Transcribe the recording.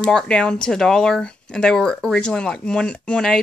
Marked down to $1, and they were originally like 180.